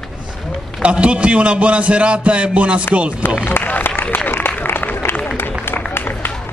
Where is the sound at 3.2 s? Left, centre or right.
Left.